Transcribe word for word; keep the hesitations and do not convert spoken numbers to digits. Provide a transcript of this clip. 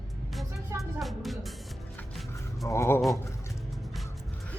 뭐 섹시한지 잘 모르겠는데. 어.